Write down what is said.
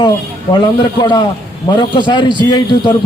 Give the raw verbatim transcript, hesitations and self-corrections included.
వాళ్ళందరికీ కూడా మరొక్కసారి సిఐటి తరపు.